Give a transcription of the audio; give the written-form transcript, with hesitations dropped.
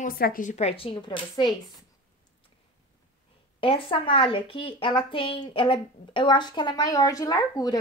Vou mostrar aqui de pertinho pra vocês. Essa malha aqui, eu acho que ela é maior de largura,